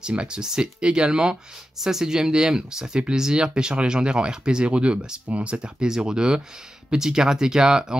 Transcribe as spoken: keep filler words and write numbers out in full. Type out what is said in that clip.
T-Max C également. Ça, c'est du M D M, donc ça fait plaisir. Pêcheur légendaire en R P zéro deux, bah, c'est pour mon set R P zéro deux. Petit Karateka.